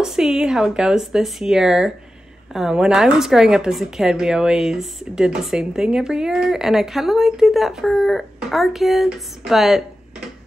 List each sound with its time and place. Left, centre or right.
0.0 s a woman's voice: centre